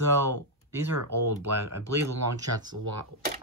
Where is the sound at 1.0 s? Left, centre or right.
Right.